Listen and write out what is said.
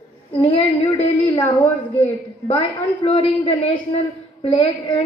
Near New Delhi Lahore's Gate by unfurling the national flag.